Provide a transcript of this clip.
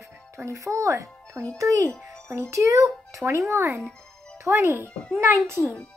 24, 23, 22, 21, 20, 19.